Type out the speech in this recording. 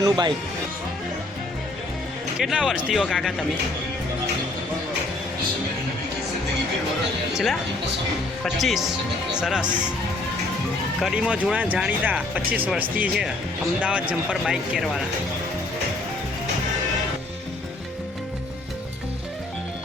નું બાઈક. કેટલા વર્ષથી હો કાકા તમે? છેલ્લા 25. સરસ. કડીમાં જૂના જાણીતા, 25 વર્ષથી છે અમદાવાદ જમ્પર બાઇક કેરવાળા.